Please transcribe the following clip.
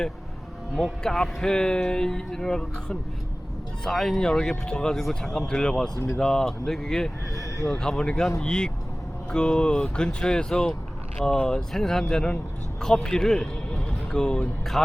뭐 카페라고 큰 사인 여러 개 붙어가지고 잠깐 들려봤습니다. 근데 그게 가보니까 이 그 근처에서 생산되는 커피를.